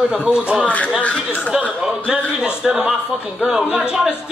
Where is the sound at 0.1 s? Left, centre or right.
Centre.